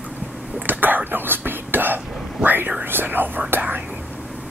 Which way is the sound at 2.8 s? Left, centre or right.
Right.